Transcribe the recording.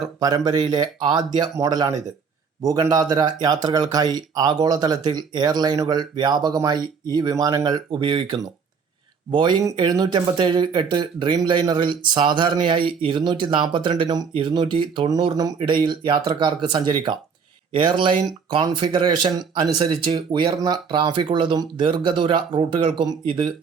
പരമ്പരയിലെ ആദ്യ മോഡലാണിത്. ഭൂഖണ്ഡാന്തര യാത്രകൾക്കായി ആഗോളതലത്തിൽ എയർലൈനുകൾ വ്യാപകമായി ഈ വിമാനങ്ങൾ ഉപയോഗിക്കുന്നു. ബോയിങ് 757-8 ഡ്രീം ലൈനറിൽ സാധാരണയായി 242-നും 290-നും ഇടയിൽ യാത്രക്കാർക്ക് സഞ്ചരിക്കാം. എയർലൈൻ കോൺഫിഗറേഷൻ അനുസരിച്ച് ഉയർന്ന ട്രാഫിക്കുള്ളതും ദീർഘദൂര റൂട്ടുകൾക്കും ഇത്.